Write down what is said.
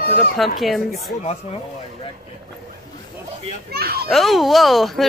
Little pumpkins. Oh, whoa.